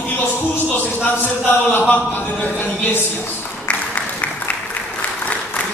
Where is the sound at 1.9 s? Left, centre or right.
Left.